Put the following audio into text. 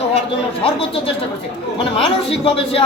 হওয়ার জন্য সর্বোচ্চ চেষ্টা করছে, মানে মানসিকভাবে সে।